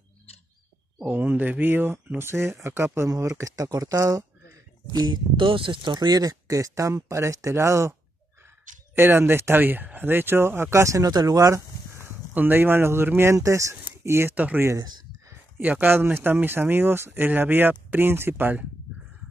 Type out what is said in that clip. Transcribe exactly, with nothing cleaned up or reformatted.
O un desvío, no sé. Acá podemos ver que está cortado. Y todos estos rieles que están para este lado eran de esta vía. De hecho, acá se nota el lugar donde iban los durmientes y estos rieles. Y acá donde están mis amigos es la vía principal.